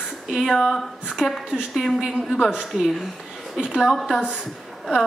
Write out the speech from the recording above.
Eher skeptisch dem gegenüberstehen. Ich glaube, dass